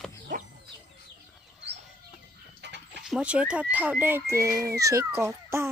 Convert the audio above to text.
Muab tsheb thauj thauj dej ces tsheb kov tag.